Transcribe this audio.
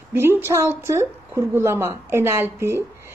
Bilinçaltı kurgulama, NLP.